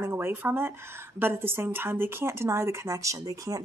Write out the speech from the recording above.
Away from it, but at the same time, they can't deny the connection. They can't